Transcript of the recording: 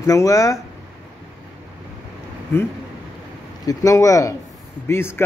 कितना हुआ? कितना हुआ? 20 का।